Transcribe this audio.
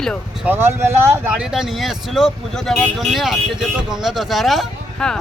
সকালবেলা গাড়িটা নিয়ে এসেছিল পুজো দেওয়ার জন্য। আজকে যেত গঙ্গা দশহরা। হ্যাঁ।